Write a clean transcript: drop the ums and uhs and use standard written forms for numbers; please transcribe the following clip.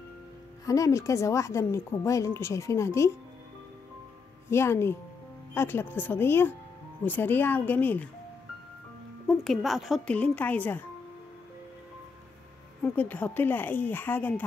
هنعمل كذا واحدة من الكوباية اللي انتوا شايفينها دي، يعني أكلة اقتصادية وسريعة وجميلة. ممكن بقى تحطي اللي انت عايزاه، ممكن تحطي لها اي حاجة انت.